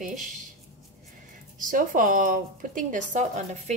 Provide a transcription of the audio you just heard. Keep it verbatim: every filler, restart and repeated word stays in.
Fish. So for putting the salt on the fish,